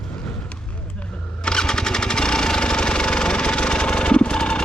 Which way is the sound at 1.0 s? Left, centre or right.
Left.